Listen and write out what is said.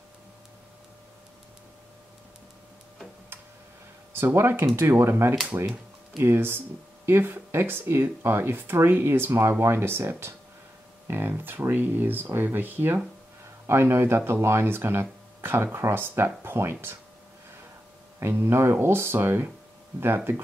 So what I can do automatically is if 3 is my y-intercept and 3 is over here, I know that the line is going to cut across that point. I know also that the